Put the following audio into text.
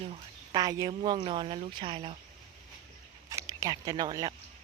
ตาเยิ้มง่วงนอนแล้วลูกชายเรา อยากจะนอนแล้ว